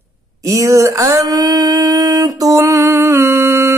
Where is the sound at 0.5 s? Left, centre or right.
Right.